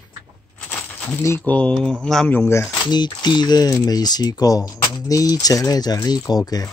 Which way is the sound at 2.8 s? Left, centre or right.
Left.